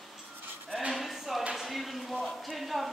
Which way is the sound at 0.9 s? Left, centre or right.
Centre.